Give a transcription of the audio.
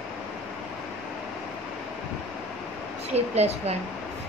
3 plus 1.